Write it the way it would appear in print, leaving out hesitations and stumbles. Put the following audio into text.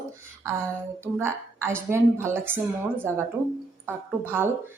আর তোমরা আসবেন, ভাল লাগছে মোর জায়গাটো, পার্কটো ভাল।